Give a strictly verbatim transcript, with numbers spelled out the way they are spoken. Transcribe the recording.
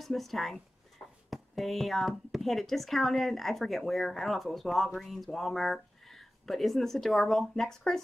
Christmas time. They um, had it discounted. I forget where. I don't know if it was Walgreens, Walmart. But isn't this adorable? Next Christmas.